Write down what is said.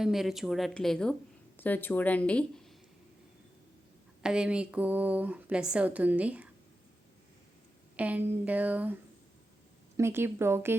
మీరు చూడట్లేదు. సో చూడండి, అదే మీకు ప్లస్ అవుతుంది. అండ్ మీకు ఈ బ్రోకేజ్.